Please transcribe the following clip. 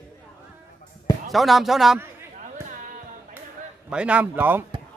6-5, 6-5. 7-5 lộn.